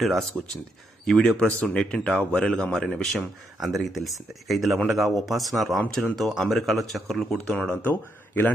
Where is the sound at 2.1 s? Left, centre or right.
Left.